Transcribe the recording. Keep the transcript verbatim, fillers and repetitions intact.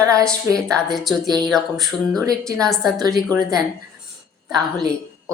যারা আসবে তাদের যদি এই রকম সুন্দর একটি নাস্তা তৈরি করে দেন, তাহলে।